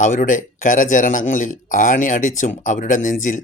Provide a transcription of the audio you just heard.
അവരുടെ കരചരണങ്ങളിൽ ആണി അടിച്ചും അവരുടെ നെഞ്ചിൽ.